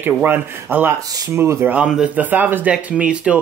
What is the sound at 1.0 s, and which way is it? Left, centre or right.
Speech, right.